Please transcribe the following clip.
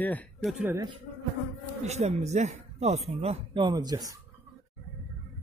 Götürerek işlemimize daha sonra devam edeceğiz.